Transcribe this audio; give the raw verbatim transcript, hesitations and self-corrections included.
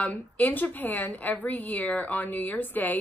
Um, in Japan, every year on New Year's Day,